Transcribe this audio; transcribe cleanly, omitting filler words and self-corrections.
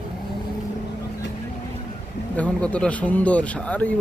দেখুন কতটা সুন্দর, সারি।